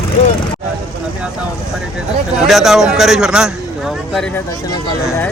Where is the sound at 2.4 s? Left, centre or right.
Centre.